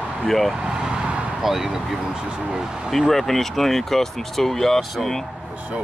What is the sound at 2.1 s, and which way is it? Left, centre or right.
Speech, right.